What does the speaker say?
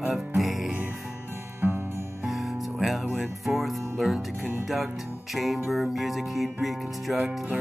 Of Dave. So Al went forth and learned to conduct chamber music he'd reconstruct.